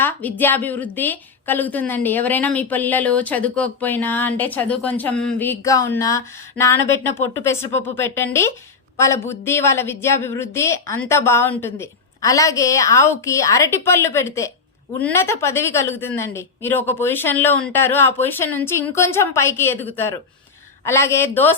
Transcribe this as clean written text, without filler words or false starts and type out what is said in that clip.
విద్యాభివృద్ధి కలుగుతుందండి. ఎవరైనా మీ పిల్లలు చదువుకోకపోయినా, అంటే చదువు కొంచెం వీక్గా ఉన్నా, నానబెట్టిన పొట్టు పెసరపప్పు పెట్టండి, వాళ్ళ బుద్ధి వాళ్ళ విద్యాభివృద్ధి అంతా బాగుంటుంది. అలాగే ఆవుకి అరటి పళ్ళు పెడితే ఉన్నత పదవి కలుగుతుందండి. మీరు ఒక పొజిషన్లో ఉంటారు, ఆ పొజిషన్ నుంచి ఇంకొంచెం పైకి ఎదుగుతారు. అలాగే దోస.